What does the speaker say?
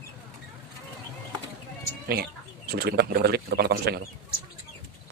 Ini sulit-sulit mudah, mudah-mudah sulit, gampang-gampang susah ini.